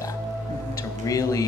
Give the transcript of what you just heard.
That, to really